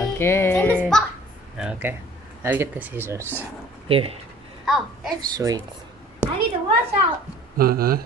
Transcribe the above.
Okay. In this box. Okay. I'll get the scissors. Here. Oh, it's Sweet. I need to wash out.